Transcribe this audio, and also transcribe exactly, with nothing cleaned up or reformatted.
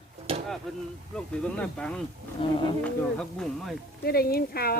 ถ้าเพิ่นลงไปเบิ่งหน้าปัง เดี๋ยวผักบุ้งไม่ คือได้ยินข่าว